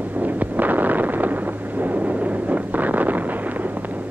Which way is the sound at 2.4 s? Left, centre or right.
Right.